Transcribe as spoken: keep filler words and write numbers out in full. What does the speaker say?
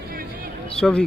Shafiq.